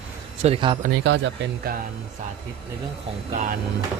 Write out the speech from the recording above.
สวัสดีครับ อันนี้ก็จะเป็นการสาธิตในเรื่องของการ